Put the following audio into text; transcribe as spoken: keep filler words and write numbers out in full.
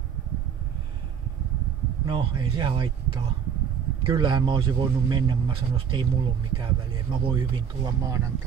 No, ei se haittaa. Kyllähän mä olisin voinut mennä, mä sanoin, että ei mulla ole mitään väliä. Mä voin hyvin tulla maanantaina.